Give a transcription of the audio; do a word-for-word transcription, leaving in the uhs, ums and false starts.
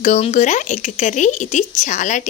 గోంగూర egg curry. ఇది చాలా.